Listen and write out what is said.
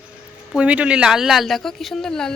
পুঁইমিটুলি লাল লাল, দেখো কি সুন্দর লাল।